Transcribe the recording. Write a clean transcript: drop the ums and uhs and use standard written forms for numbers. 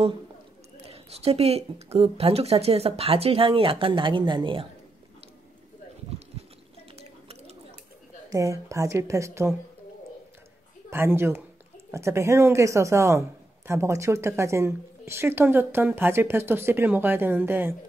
수제비 그 반죽 자체에서 바질 향이 약간 나긴 나네요. 네, 바질 페스토 반죽. 어차피 해놓은 게 있어서 다 먹어 치울 때까진 싫던 좋던 바질 페스토 수제비를 먹어야 되는데.